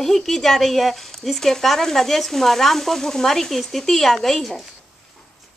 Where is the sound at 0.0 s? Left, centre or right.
Centre.